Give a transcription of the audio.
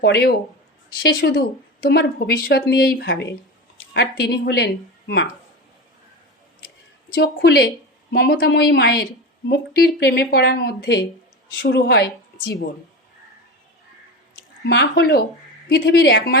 পরেও সে শুধু তোমার ভবিষ্যৎ নিয়েই ভাবে, আর তিনি হলেন মা। চোখ খুলে মমতাময়ী মায়ের মুখটির প্রেমে পড়ার মধ্যে শুরু হয় জীবন। মা হলো পৃথিবীর একমাত্র।